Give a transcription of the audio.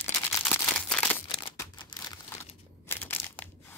(no speech)